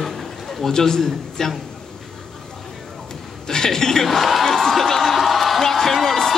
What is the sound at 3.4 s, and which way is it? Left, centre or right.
A man's voice, centre.